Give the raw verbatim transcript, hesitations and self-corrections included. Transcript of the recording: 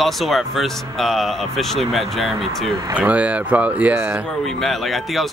Also where I first uh, officially met Jeremy too. Like, oh yeah, probably, yeah. This is where we met. Like I think I was.